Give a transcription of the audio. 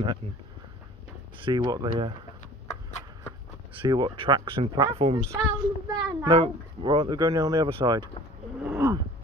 And see what tracks and platforms. Down there now. No, we're going on the other side.